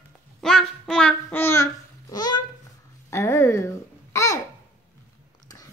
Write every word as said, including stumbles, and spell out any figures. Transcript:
Wah, wah, wah, wah. Oh, oh.